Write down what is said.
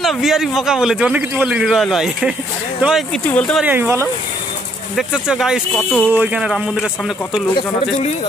না, বিহারি বোকা বলেছে, অন্য কিছু বলিনি রয়্যাল ভাই। তোমায় কিছু বলতে পারি আমি, বলো? দেখতে পাচ্ছ গাইস কত ওইখানে রাম মন্দিরের সামনে কত লোকজন আছে।